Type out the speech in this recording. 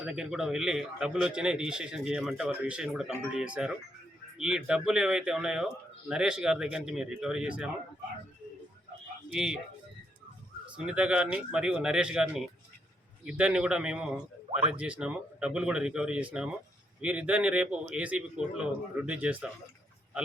దగ్గర కూడా వెళ్ళి డబ్బులు వచ్చినాయి, రిజిస్ట్రేషన్ చేయమంటే వాళ్ళు రిజిస్ట్రేషన్ కూడా కంప్లీట్ చేశారు. ఈ డబ్బులు ఏవైతే ఉన్నాయో నరేష్ గారి దగ్గర నుంచి మేము రికవరీ చేశాము. ఈ సునీత గారిని మరియు నరేష్ గారిని ఇద్దరిని కూడా మేము అరెస్ట్ చేసినాము. డబ్బులు కూడా రికవరీ చేసినాము. వీరిద్దరిని రేపు ఏసీబీ కోర్టులో ప్రొడ్యూస్ చేస్తాము.